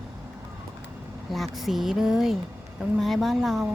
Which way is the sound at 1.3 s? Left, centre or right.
Centre.